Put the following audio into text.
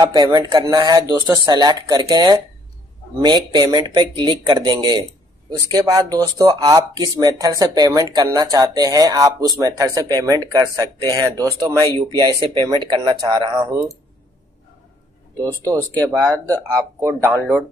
Payment करना है दोस्तों सेलेक्ट करके मेक पेमेंट पे क्लिक कर देंगे। उसके बाद दोस्तों आप किस मेथड से पेमेंट करना चाहते हैं आप उस मेथड से पेमेंट कर सकते हैं। दोस्तों मैं यूपीआई से पेमेंट करना चाह रहा हूं। दोस्तों उसके बाद आपको डाउनलोड।